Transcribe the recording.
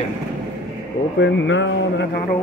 Open? No, not open.